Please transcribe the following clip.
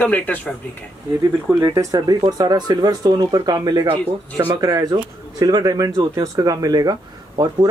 एकदम latest fabric है। ये भी बिल्कुल लेटेस्ट फैब्रिक और सारा सिल्वर स्टोन ऊपर काम मिलेगा आपको, चमक रहा है जो सिल्वर डायमंड जो होते हैं उसका काम मिलेगा। और पूरा।